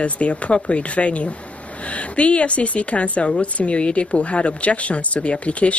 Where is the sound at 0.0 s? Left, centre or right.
Left.